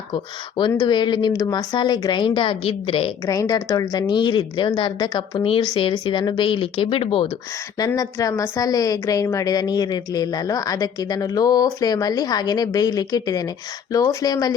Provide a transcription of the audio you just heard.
ಒಂದು ವೇಳೆ ನಿಮ್ಮದು ಮಸಾಲೆ ಗ್ರೈಂಡ್ ಆಗಿದ್ದರೆ, ಗ್ರೈಂಡರ್ ತೊಳೆದ ನೀರಿದ್ದರೆ ಒಂದು ಅರ್ಧ ಕಪ್ಪು ನೀರು ಸೇರಿಸಿ ಇದನ್ನು ಬೇಯಲಿಕ್ಕೆ ಬಿಡ್ಬೋದು. ನನ್ನ ಹತ್ರ ಮಸಾಲೆ ಗ್ರೈಂಡ್ ಮಾಡಿದ ನೀರಿರಲಿಲ್ಲ ಅಲ್ವ, ಅದಕ್ಕೆ ಇದನ್ನು ಲೋ ಫ್ಲೇಮಲ್ಲಿ ಹಾಗೆಯೇ ಬೇಯಲಿಕ್ಕೆ ಇಟ್ಟಿದ್ದೇನೆ. ಲೋ ಫ್ಲೇಮಲ್ಲಿ.